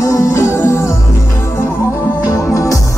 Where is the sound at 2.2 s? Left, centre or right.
Left.